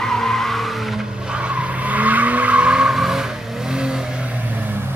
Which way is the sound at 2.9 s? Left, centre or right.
Centre.